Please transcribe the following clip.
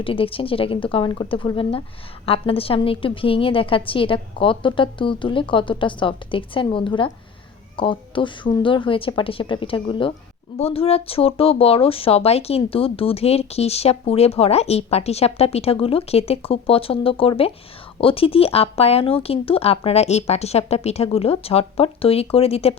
দেখছেন সেটা কিন্তু কমেন্ট করতে ভুলবেন না। আপনাদের সামনে একটু ভেঙে দেখাচ্ছি এটা কতটা তুলতুলে, কতটা সফট। দেখছেন বন্ধুরা, কত সুন্দর হয়েছে পাটিসাপটা পিঠাগুলো। বন্ধুরা, ছোট বড় সবাই কিন্তু দুধের খিসা পুড়ে ভরা এই পাটিসাপটা পিঠাগুলো খেতে খুব পছন্দ করবে। অতিথি আপ্যায়নও কিন্তু আপনারা এই পাটিসাপটা পিঠাগুলো ঝটপট তৈরি করে দিতে।